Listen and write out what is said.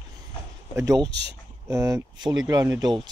Adults, fully grown adults.